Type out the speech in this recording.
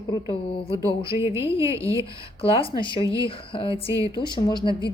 Круто видовжує вії, і класно, що їх цією тушю можна.